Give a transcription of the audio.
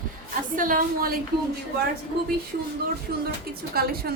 আসসালামু আলাইকুম ভিউয়ার্স, খুবই সুন্দর সুন্দর কিছু কালেকশন।